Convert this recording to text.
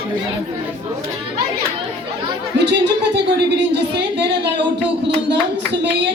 Üçüncü kategori birincisi Dereler Ortaokulu'ndan Sümeyye.